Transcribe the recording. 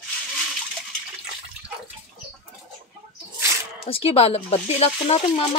Aski ba, baddi lakku na tu mama.